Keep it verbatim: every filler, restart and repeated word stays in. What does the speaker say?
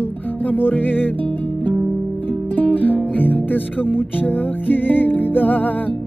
A morir. Mientes con mucha agilidad.